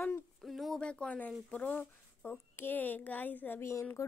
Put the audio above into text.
Noob है कौन है pro. Okay guys अभी इनको।